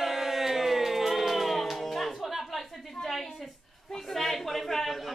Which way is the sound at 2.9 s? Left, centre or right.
Centre.